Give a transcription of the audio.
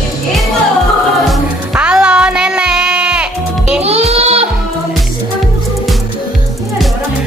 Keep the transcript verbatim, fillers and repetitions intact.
Halo, Nenek.